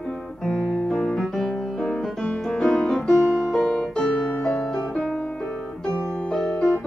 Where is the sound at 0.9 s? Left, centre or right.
Centre.